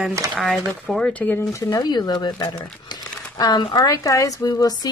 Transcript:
I look forward to getting to know you a little bit better. All right, guys, we will see.